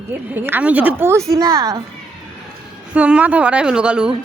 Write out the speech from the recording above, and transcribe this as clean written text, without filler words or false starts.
আমি যদি পৌঁছি না, তোমার মাথা বাড়াই ফেলবো কালু।